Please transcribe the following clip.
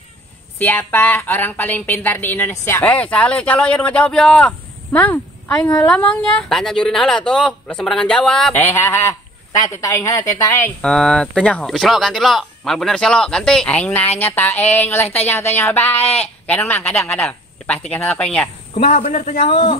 Siapa orang paling pintar di Indonesia? Eh, saha calo ya nu ngajawab yo. Mang, aing heula mangnya. Tanya juri heula tuh, ulah sembarangan jawab. Eh, haha. Tah, tita aing heula, tita aing. Teu nyaho. Geus lo ganti lo. Mal bener sia lo, ganti. Aing nanya ta aing ulah tanya-tanya bae. Kadang mang, kadang kadang. Dipastikan heula ku aing ya. Kumaha bener teu nyaho?